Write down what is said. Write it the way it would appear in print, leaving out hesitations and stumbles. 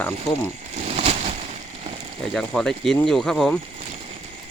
3 ทุ่ม แต่ยังพอได้กินอยู่ครับผม